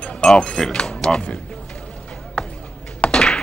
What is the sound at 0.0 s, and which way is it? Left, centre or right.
Music, left.